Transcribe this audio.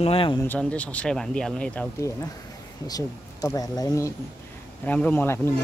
नयाँ हुनुहुन्छ भने चाहिँ सब्सक्राइब हानिदिइहाल्नु यताउति होइन, यसो तपाईँहरूलाई नि राम्रो, मलाई पनि।